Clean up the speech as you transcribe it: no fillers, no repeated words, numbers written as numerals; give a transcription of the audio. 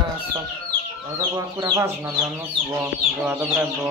No to była kura ważna dla nas, bo była dobra, bo